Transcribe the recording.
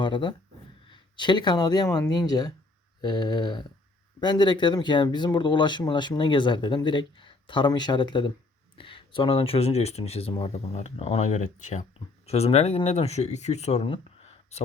Arada. Çelikhan Adıyaman deyince ben direkt dedim ki yani bizim burada ulaşım ne gezer dedim. Direkt tarımı işaretledim. Sonradan çözünce üstünü çizdim orada bunların. Ona göre şey yaptım. Çözümlerini dinledim şu 2-3 sorunun.